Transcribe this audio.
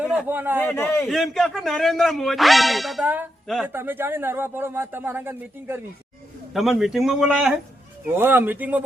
Phone આવ્યો હતો. એમ કે નરેન્દ્ર મોદી. કહેતા હતા કે તમે જાણી નરવા પડો, મારે તમારા અંગત મીટિંગ કરવી છે. તમારે મીટિંગમાં બોલાયા હે? ઓહો, મીટિંગમાં.